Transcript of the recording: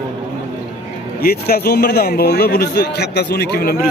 Yettitasi 11 dan bo'ldi. Bunisi kattasi 12 million.